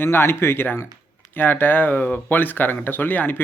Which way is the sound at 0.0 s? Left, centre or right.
Left.